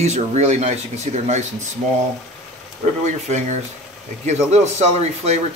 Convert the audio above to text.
These are really nice. You can see they're nice and small. Rip it with your fingers. It gives a little celery flavor.